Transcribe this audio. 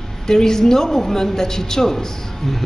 There is no movement that you chose.